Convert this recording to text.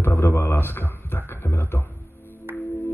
Opravdová láska. Tak, jdeme na to.